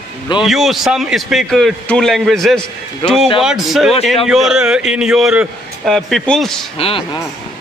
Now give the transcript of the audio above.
You some speak two languages, two words in your peoples.